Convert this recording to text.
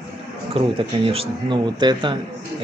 Круто, конечно. Но вот это.